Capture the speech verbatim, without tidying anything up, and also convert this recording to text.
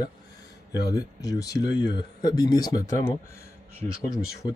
Et regardez, j'ai aussi l'œil euh, abîmé ce matin, moi. Je, je crois que je me suis frotté.